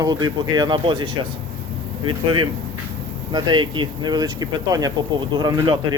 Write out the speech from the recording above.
Нагодою, поки я на базі, зараз відповім на деякі невеличкі питання по поводу грануляторів.